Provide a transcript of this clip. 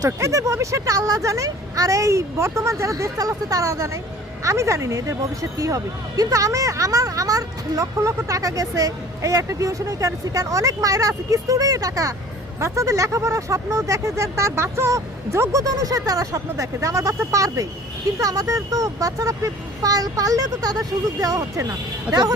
এদের ভবিষ্যৎটা আল্লাহ জানে, আর এই বর্তমান যারা দেশ চালাচ্ছে তারা জানে। আমি জানি না এদের ভবিষ্যৎ কি হবে। কিন্তু আমি আমার আমার লক্ষ লক্ষ টাকা গেছে এই একটা টিউশন কেন। অনেক মায়েরা আছে কিস্তি উড়িয়ে টাকা বাচ্চাদের লেখাপড়ার স্বপ্ন দেখে যে তার বাচ্চা যোগ্যতা অনুসারে তারা স্বপ্ন দেখে যে আমার বাচ্চা পারবে, কিন্তু আমাদের তো বাচ্চারা পারলে তো তাদের সুযোগ দেওয়া হচ্ছে না, দেওয়া।